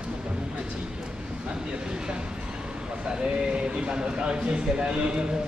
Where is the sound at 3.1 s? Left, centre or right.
Right.